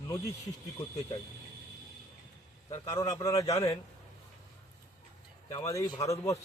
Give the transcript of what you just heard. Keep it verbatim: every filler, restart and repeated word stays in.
নজির সৃষ্টি করতে চাই। তার কারণ আপনারা জানেন যে আমাদের এই ভারতবর্ষ।